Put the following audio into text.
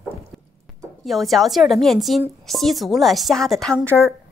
有嚼劲儿的面筋吸足了虾的汤汁儿。